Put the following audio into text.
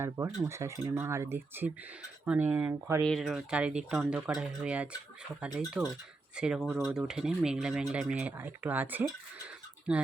তারপর আমার শাশুড়ি মা আর দেখছি মানে ঘরের চারিদিকটা অন্ধকার হয়ে আছে, সকালেই তো সেরকম রোদ ওঠেনি, মেঘলা মেঘলা একটু আছে।